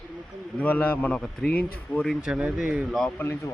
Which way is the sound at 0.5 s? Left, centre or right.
Left.